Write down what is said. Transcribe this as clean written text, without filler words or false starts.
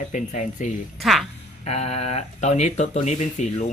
เป็นแฟนซี ค่ะ ตอนนี้ตัวนี้เป็นสีรุ้ง